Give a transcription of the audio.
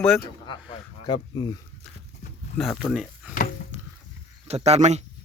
เบิ่ง ครับ นะครับ ตัวนี้ สตาร์ทไหม